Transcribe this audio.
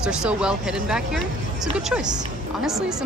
They're so well hidden back here. It's a good choice. Honestly, some